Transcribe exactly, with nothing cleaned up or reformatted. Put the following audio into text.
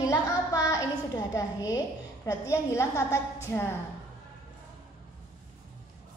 Hilang apa? Ini sudah ada he, berarti yang hilang kata ja.